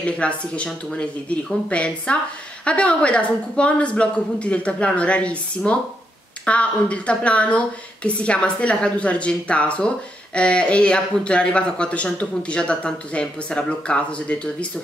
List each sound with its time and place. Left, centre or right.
0.0 s speech: centre
1.3 s speech: centre